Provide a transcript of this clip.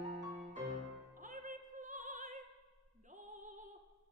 I reply, no.